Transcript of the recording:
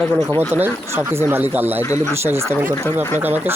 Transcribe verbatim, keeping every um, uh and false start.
কোনো ক্ষমতা নাই, সব কিছুর মালিক আল্লাহ। এটা হলো বিশ্বাস স্থাপন করতে হবে আপনাকে আমাকে।